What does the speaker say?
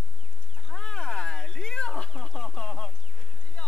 Hi, Leo.